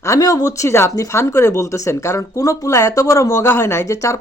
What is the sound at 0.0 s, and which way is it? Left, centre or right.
Speech, left.